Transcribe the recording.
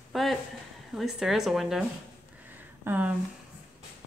But at least there is a window.